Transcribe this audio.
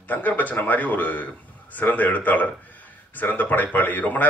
தங்கர் பச்சனை மாதிரி ஒரு சிறந்த எழுத்தாளர், சிறந்த படைப்பாளி, ரொம்ப நேரம்.